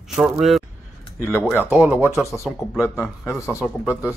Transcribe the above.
Short rib. Y a todo le voy a echar sazón completa. Ese sazón completa es.